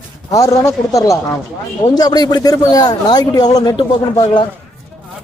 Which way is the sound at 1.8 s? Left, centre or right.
Left.